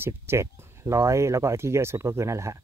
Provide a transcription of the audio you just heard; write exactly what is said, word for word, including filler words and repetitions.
สิบเจ็ด ร้อยแล้วก็ที่เยอะสุดก็คือนั่นแหละฮะ